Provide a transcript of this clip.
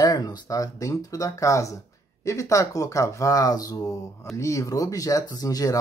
Tá? Dentro da casa. Evitar colocar vaso, livro, objetos em geral.